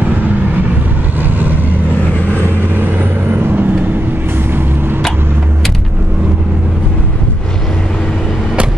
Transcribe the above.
(no speech)